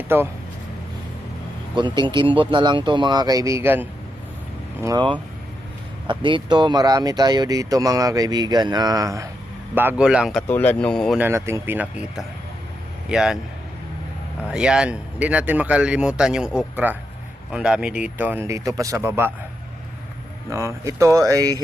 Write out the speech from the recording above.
Ito. Kunting kimbot na lang to, mga kaibigan. No? At dito, marami tayo dito, mga kaibigan. Bago lang, katulad nung una nating pinakita. Yan. Yan. Hindi natin makalimutan yung okra. Ang dami dito. Dito pa sa baba. No? Ito ay